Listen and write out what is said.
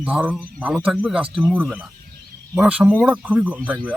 ধরন ভালো থাকবে, গাছটি মরবে না, মরার সম্ভাবনা খুবই কম থাকবে।